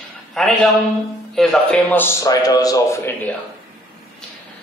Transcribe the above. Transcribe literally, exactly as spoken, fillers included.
Annie Young is the famous writers of India.